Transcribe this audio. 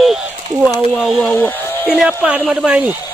Wow, wow, wow, wow. Ini apa teman-teman ini?